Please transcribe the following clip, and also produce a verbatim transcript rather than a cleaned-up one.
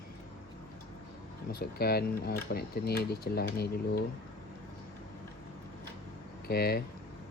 Masukkan uh, konektor ni di celah ni dulu. Okey.